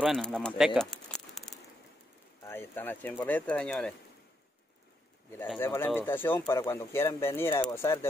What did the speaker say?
Bueno, la manteca. Sí. Ahí están las chimbolitas, señores. Y les hacemos la invitación para cuando quieran venir a gozar de